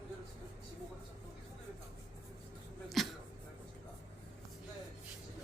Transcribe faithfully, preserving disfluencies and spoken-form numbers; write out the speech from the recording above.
지목을 하셨던 게 손해배상, 손해배상을 어떻게 할 것인가. 근데.